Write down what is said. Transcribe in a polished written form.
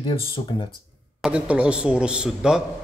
ديال السكنات. غادي نطلعوا نصوروا السده.